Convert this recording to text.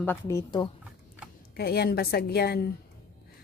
Dito. Kaya yan, basag yan.